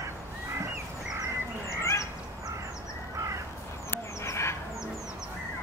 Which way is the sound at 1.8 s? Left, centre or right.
Left.